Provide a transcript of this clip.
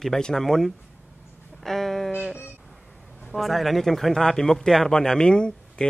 ពី3ឆ្នាំមុន អឺ តែឥឡូវនេះខ្ញុំឃើញថាពីមុខផ្ទះរបស់អ្នកមីងគេ។